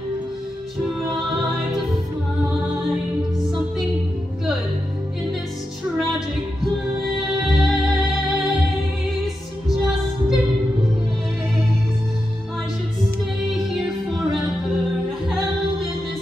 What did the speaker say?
Try to find something good in this tragic place, just in case I should stay here forever, held in this.